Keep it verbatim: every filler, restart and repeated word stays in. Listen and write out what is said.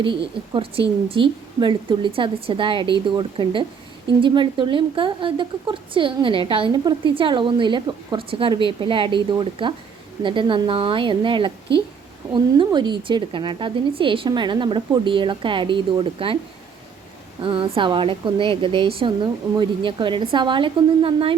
ഒരു കുറച്ച് ഇഞ്ചി വെളുത്തുള്ളി ചതച്ചത് ആഡ് ചെയ്ത് കൊടുക്കുന്നുണ്ട്. ഇഞ്ചി വെളുത്തുള്ളി നമുക്ക് ഇതൊക്കെ കുറച്ച് ഇങ്ങനെ കേട്ടോ, അതിന് പ്രത്യേകിച്ച് അളവൊന്നുമില്ല. കുറച്ച് കറിവേപ്പില ആഡ് ചെയ്ത് കൊടുക്കുക. എന്നിട്ട് നന്നായി ഒന്ന് ഇളക്കി ഒന്ന് മൊരിയിച്ചെടുക്കണം കേട്ടോ. അതിന് ശേഷം വേണം നമ്മുടെ പൊടികളൊക്കെ ആഡ് ചെയ്ത് കൊടുക്കാൻ. സവാളയൊക്കെ ഒന്ന് ഏകദേശം ഒന്ന് മൊരിഞ്ഞൊക്കെ വരട്ടെ. സവാളയൊക്കെ ഒന്ന് നന്നായി.